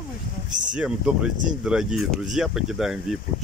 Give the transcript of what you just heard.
Всем добрый день, дорогие друзья. Покидаем VIP.